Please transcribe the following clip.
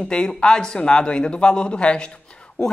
Inteiro adicionado ainda do valor do resto. O